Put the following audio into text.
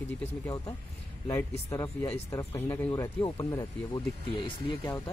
GPS में क्या होता है, लाइट इस तरफ या इस तरफ कहीं ना कहीं वो रहती है, ओपन में रहती है, वो दिखती है। इसलिए क्या होता है।